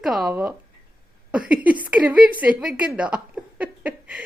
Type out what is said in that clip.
Кава. І скривився і викидав.